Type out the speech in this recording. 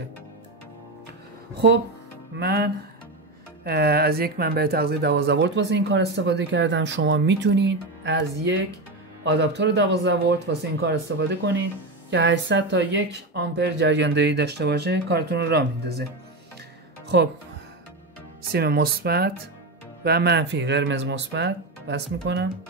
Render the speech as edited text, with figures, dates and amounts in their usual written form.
خب، من از یک منبع تغذیه 12 ولت واسه این کار استفاده کردم. شما می‌تونید از یک آداپتور 12 ولت واسه این کار استفاده کنید که 800 تا 1 آمپر جریان دهی داشته باشه، کارتون رو راه میندازه. خب، سیم مثبت و منفی، قرمز مثبت وصل می‌کنم.